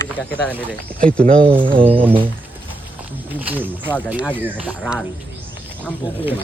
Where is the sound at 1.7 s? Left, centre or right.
Right.